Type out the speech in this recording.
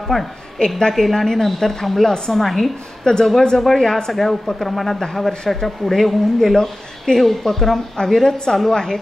आपण एकदा केलं आणि नंतर थांबलं असं नाही, तर जवळजवळ या सगळ्या उपक्रमांना 10 वर्षाच्या पुढे होऊन गेलं की हे उपक्रम अविरत चालू आहेत.